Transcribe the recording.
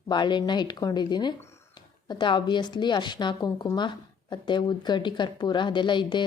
ಬಾಳೆಹಣ್ಣ ಇಟ್ಕೊಂಡಿದ್ದೀನಿ. ಮತ್ತು ಆಬ್ವಿಯಸ್ಲಿ ಅರಿಶಿನ, ಕುಂಕುಮ ಮತ್ತು ಊದ್ಕಡ್ಡಿ, ಕರ್ಪೂರ ಅದೆಲ್ಲ ಇದ್ದೇ.